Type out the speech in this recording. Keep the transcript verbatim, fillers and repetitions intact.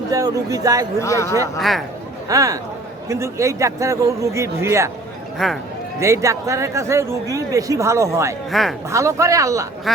রুগী যায় ঘুরিয়ে আসে। হ্যাঁ। হ্যাঁ, কিন্তু এই ডাক্তারের রুগী ভিড়া। হ্যাঁ। যে এই ডাক্তারের কাছে রুগী বেশি ভালো হয়। হ্যাঁ। ভালো করে আল্লাহ। হ্যাঁ।